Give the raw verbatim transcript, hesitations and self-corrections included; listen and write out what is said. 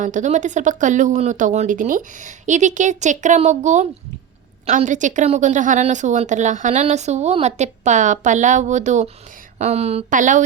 ಅಂಥದ್ದು. ಮತ್ತು ಸ್ವಲ್ಪ ಕಲ್ಲು ಹೂವನ್ನು ತೊಗೊಂಡಿದ್ದೀನಿ. ಇದಕ್ಕೆ ಚಕ್ರ ಮೊಗ್ಗು ಅಂದರೆ ಚಕ್ರ ಮೊಗ್ಗು ಅಂದರೆ ಅನಾನಸ್ ಹೂವು ಅಂತಾರಲ್ಲ, ಅನಾನಸ್ ಹೂವು ಮತ್ತು ಪ ಪಲಾವುದು ಪಲಾವ್.